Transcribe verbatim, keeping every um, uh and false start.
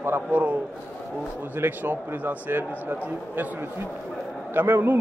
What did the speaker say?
Par rapport aux, aux, aux élections présidentielles, législatives, ainsi de suite. Quand même, nous,